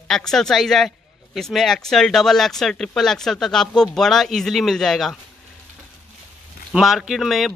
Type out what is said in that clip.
XL size है, इसमें XL, double XL, triple XL तक आपको बड़ा इजीली मिल जाएगा। मार्केट में।